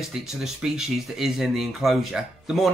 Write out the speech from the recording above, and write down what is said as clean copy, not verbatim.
To the species that is in the enclosure. The more